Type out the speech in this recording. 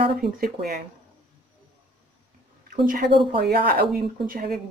يعرف يمسكه يعني، متكونش حاجة رفيعة قوي، متكونش حاجة.